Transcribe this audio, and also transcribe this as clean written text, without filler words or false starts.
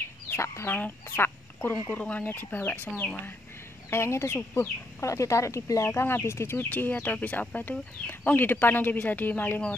Sak barang, sak kurung-kurungannya dibawa semua. Kayaknya itu subuh. Kalau ditaruh di belakang habis dicuci atau habis apa itu, wong di depan aja bisa dimaling.